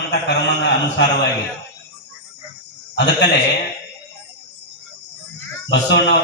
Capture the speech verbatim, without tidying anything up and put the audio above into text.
ಕರ್ಮದ ಅನುಸಾರವಾಗಿ. ಅದಕ್ಕಲೇ ಬಸವಣ್ಣವರು.